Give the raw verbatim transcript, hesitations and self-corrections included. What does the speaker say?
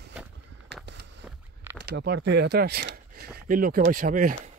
La parte de atrás es lo que vais a ver.